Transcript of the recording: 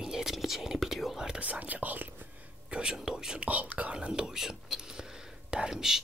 Yetmeyeceğini biliyorlardı sanki, al gözün doysun, al karnın doysun dermiş.